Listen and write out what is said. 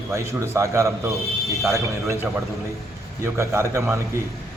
వైశ్యుడు సహకారంతో ఈ కార్యక్రమం నిర్వహించబడుతుంది. ఈ యొక్క కార్యక్రమానికి